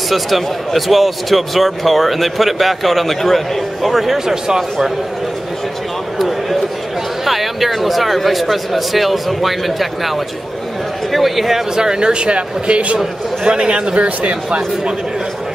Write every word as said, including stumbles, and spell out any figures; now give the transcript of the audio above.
System as well as to absorb power, and they put it back out on the grid. Over here's our software. Hi, I'm Darren Lazar, Vice President of Sales of Weinmann Technology. Here what you have is our inertia application running on the VeriStand platform.